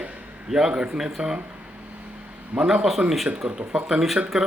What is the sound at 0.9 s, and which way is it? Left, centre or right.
Speech, centre.